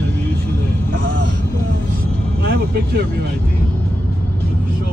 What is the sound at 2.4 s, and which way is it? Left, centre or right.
Vehicle, right.